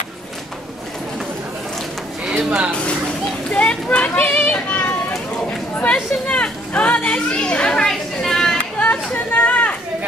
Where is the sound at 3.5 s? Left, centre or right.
Centre.